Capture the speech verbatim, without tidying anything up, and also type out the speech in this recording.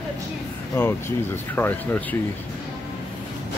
Oh, Jesus Christ, no cheese.